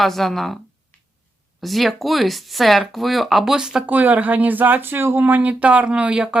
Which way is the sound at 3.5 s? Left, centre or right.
Centre.